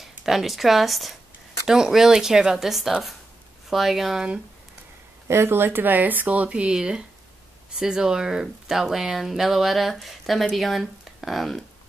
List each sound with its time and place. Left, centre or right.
0.0 s speech: centre
5.3 s speech: right; by 11.6 s centre